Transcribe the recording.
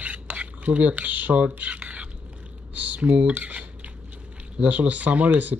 খুবই একটা short smooth, এটা আসলে সামার রেসিপি।